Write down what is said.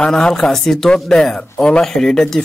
Waxaana halkaasi dood dheer oo la xidhiidha.